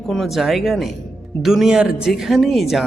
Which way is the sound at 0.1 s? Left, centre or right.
Centre.